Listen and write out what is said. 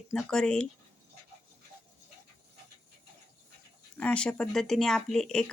करेल. अशा पद्धतीने आपली एक.